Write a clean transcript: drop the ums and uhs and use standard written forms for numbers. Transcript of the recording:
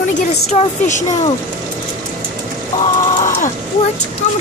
Want to get a starfish now. Oh, what? How much?